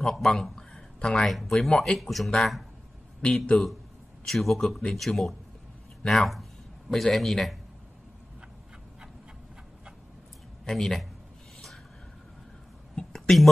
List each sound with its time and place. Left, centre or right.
0.0 s a sound: centre
0.9 s speech: centre
1.2 s speech: centre
3.5 s a man's voice: left
4.3 s speech: centre
10.6 s speech: centre
12.9 s a sound: centre